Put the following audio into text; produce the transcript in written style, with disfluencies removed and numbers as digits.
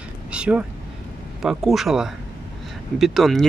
Все, покушала. Бетон не